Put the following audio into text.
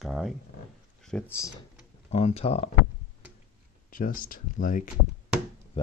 Guy fits on top, just like that.